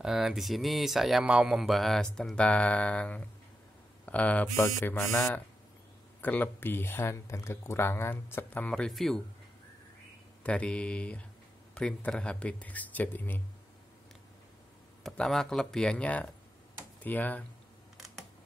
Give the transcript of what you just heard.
Di sini saya mau membahas tentang bagaimana kelebihan dan kekurangan serta mereview dari printer HP DeskJet ini. Pertama, kelebihannya dia